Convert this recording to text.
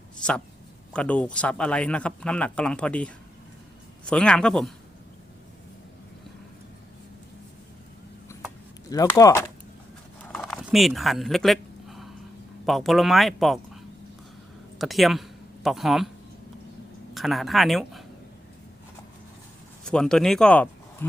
สับกระดูกสับอะไรนะครับ น้ำหนักกำลังพอดี สวยงามครับผม แล้วก็ มีดหั่นเล็กๆ ปอกผลไม้ปอก กระเทียมปอกหอม ขนาด 5 นิ้ว ส่วนตัวนี้ก็